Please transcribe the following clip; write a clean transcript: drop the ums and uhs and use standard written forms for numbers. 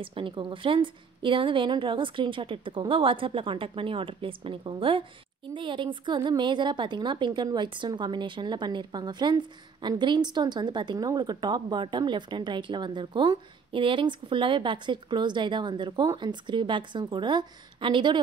பண்ணிக்கோங்க ஃப்ரெண்ட்ஸ். இதை வந்து வேணுன்றவங்க ஸ்க்ரீன்ஷாட் எடுத்துக்கோங்க. வாட்ஸ்அப்பில் காண்டாக்ட் பண்ணி ஆர்டர் ப்ளேஸ் பண்ணிக்கோங்க. இந்த இயரிங்ஸ்க்கு வந்து மேஜராக பார்த்தீங்கன்னா pink and white stone காம்பினேஷனில் பண்ணியிருப்பாங்க friends. And green stones வந்து பார்த்தீங்கன்னா உங்களுக்கு top, bottom, left and ரைட்டில் வந்திருக்கும். இந்த இயரிங்ஸ்க்கு ஃபுல்லாகவே பேக் சைட் க்ளோஸ்டாகி தான் வந்திருக்கும். அண்ட் ஸ்க்ரூ பேக்ஸும் கூட. அண்ட் இதோடைய